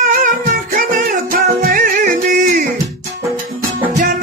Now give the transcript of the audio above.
مکھن تھویلی۔